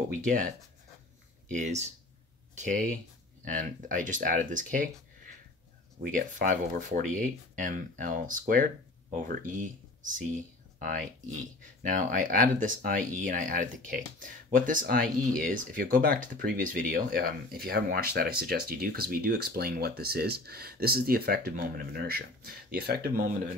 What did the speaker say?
What we get is K, and I just added this K, we get 5 over 48 ml squared over ECIE. Now I added this IE and I added the K. What this IE is, if you go back to the previous video, if you haven't watched that, I suggest you do, because we do explain what this is. This is the effective moment of inertia. The effective moment of